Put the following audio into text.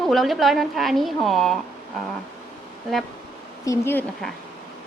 เราเรียบร้อยแล้วนะคะอันนี้ห่อ แรป ฟิล์มยืดนะคะ